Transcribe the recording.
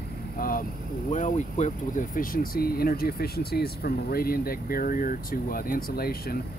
Well equipped with efficiency, energy efficiencies from a radiant deck barrier to the insulation.